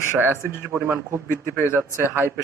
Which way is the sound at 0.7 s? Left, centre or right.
Right.